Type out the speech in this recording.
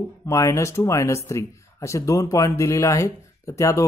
-2, -3 असे दोन पॉईंट दिलेले आहेत. तर त्या.